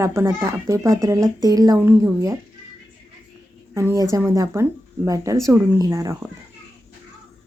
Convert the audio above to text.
आपण आता अप्पे पात्राला तेल लावून घेऊयात आणि याच्यामध्ये आपण बॅटर सोडून घेणार आहोत.